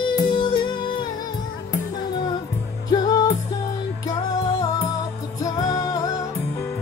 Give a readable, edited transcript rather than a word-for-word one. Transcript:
The end, and I just ain't got the time.